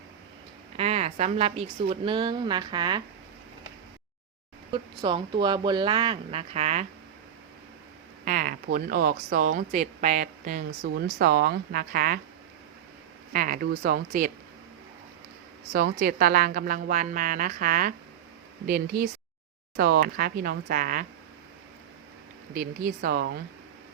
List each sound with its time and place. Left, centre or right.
0.8 s a woman's voice: right
4.7 s a woman's voice: centre
8.2 s speech: right
13.3 s speech: right
15.7 s speech: right
22.5 s speech: right